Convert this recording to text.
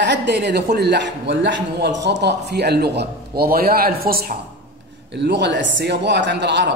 أدى إلى دخول اللحن، واللحن هو الخطأ في اللغة وضياع الفصحى. اللغة الأساسية ضاعت عند العرب.